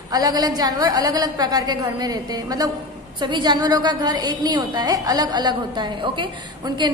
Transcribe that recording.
अलग अलग जानवर अलग अलग प्रकार के घर में रहते हैं, मतलब सभी जानवरों का घर एक नहीं होता है, अलग अलग होता है। ओके, उनके।